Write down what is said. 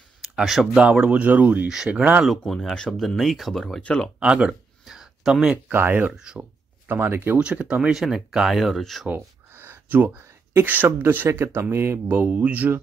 આ શબ્દ આવડવો જરૂરી છે. ઘણા લોકોને આ શબ્દ નહીં ખબર હોય. ચલો આગળ. તમે કાયર છો. તમારે કેવું છે કે તમે છે ને કાયર છો. જુઓ, એક શબ્દ છે કે તમે બહુ જ.